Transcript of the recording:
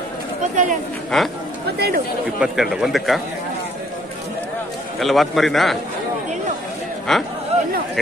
ಹಾ, 22 ಒಂದಕ್ಕ? ಎಲ್ಲ ವಾತ್ ಮರಿನಾ? ಹಾ.